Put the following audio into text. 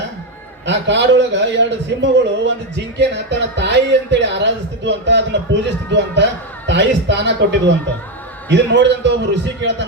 ಆ ಕಾಡೊಳಗ ಎರಡು ಸಿಂಹಗಳು ಒಂದು ಜಿಂಕೆನ ತನ್ನ ತಾಯಿ ಅಂತೇಳಿ ಆರಾಧಿಸ್ತಿದ್ವು ಅಂತ, ಅದನ್ನ ಪೂಜಿಸ್ತಿದ್ವು ಅಂತ, ತಾಯಿ ಸ್ಥಾನ ಕೊಟ್ಟಿದ್ವು ಅಂತ. ಇದನ್ನ ನೋಡಿದಂತ ಒಬ್ಬ ಋಷಿ ಕೇಳ್ತಾನ.